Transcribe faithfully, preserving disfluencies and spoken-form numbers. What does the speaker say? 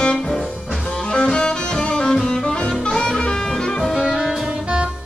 (no speech)